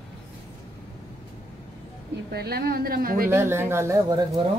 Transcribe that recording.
இப்போ எல்லாமே வந்து நம்ம ஸ்கூலில் லேங்கால ஒர்க் வரும்.